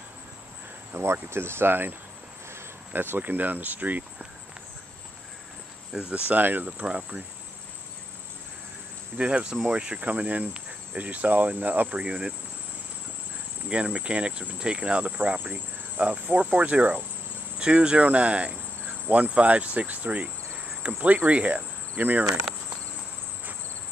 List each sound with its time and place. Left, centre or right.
0.9 s speech: right
2.9 s cricket: right
6.0 s cricket: right
6.8 s cricket: right
9.1 s cricket: right
12.0 s speech: centre
13.7 s cricket: right